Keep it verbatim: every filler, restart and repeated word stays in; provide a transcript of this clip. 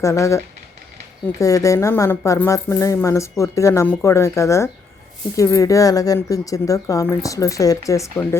అలాగా ఇంకా ఏదైనా మన పరమాత్మని మనస్ఫూర్తిగా నమ్ముకోవడమే కదా. ఇంక ఈ వీడియో ఎలాగనిపించిందో కామెంట్స్లో షేర్ చేసుకోండి.